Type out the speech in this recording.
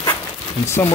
And somewhere